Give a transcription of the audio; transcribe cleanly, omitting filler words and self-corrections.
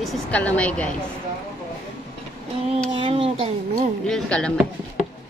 This is kalamay, guys. Yummy kalamay. This is kalamay.